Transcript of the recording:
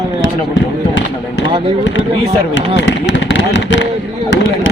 వచ్చినప్పుడు, ప్రభుత్వం వచ్చిన వెంటనే రీసర్వే చేసి అర్హులైన.